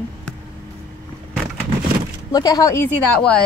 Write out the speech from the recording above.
Look at how easy that was.